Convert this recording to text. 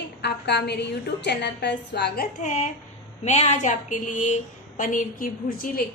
आपका मेरे YouTube channel पर स्वागत है। मैं आज आपके लिए पनीर की भुर्जी लेकर।